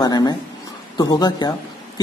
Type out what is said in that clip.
बारे में। तो होगा क्या कि